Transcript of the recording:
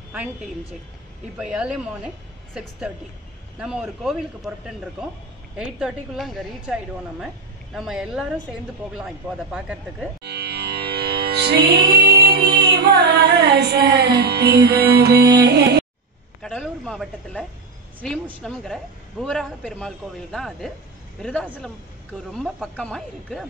And team check. இப்போ early morning 6:30. நம்ம ஒரு கோவிலுக்கு புறப்பட்டுன்னு இருக்கோம். 8:30க்குள்ளே அங்கே ரீச் ஆகிடுவோம். நம்ம எல்லாரும் சேர்ந்து போகலாம் இப்போ அதை பார்க்கறதுக்கு. ஸ்ரீனிவாச திருவே. கடலூர் மாவட்டத்தில் ஸ்ரீமுஷ்ணம்ங்கிற பூவராக பெருமாள் கோவில் தான் அது. விருதாச்சலம்க்கு ரொம்ப பக்கமாக இருக்குது.